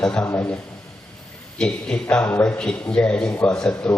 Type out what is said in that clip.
ทำไมเนี่ย จิตที่ตั้งไว้ผิดแย่ยิ่งกว่าศัตรู